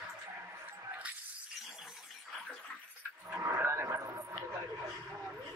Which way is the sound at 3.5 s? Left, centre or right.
Right.